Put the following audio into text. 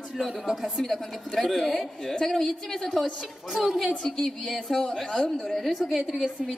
질러놓은 것 같습니다, 관객분들한테. 그래요? 예. 자, 그럼 이쯤에서 더 심쿵해지기 위해서 네. 다음 노래를 소개해드리겠습니다.